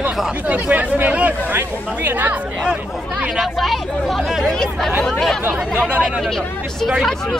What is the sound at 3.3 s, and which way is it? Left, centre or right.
Speech, centre.